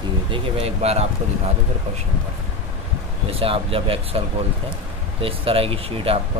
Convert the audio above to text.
है। देखिए मैं एक बार आपको दिखा दूँ फिर क्वेश्चन पर। जैसे आप जब एक्सेल खोलते हैं तो इस तरह की शीट आपको।